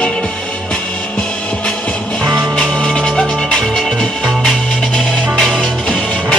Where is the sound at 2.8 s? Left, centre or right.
Left.